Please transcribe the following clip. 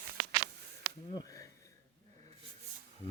Ну,